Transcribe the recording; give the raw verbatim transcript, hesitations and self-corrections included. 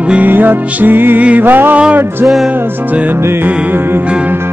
We achieve our destiny.